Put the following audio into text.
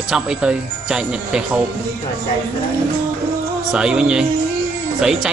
ចប់អីទៅចែកអ្នកផ្ទះហូបស្រីវិញហីស្រីចែក។